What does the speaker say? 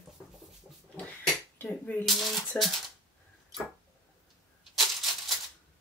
You don't really need to.